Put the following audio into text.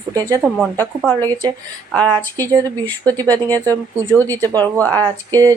ফুটেছে, তো মনটা খুব ভালো লেগেছে। আর আজকে যেহেতু বৃহস্পতিবার দিনে, তো আমি পুজোও দিতে পারবো। আর আজকে।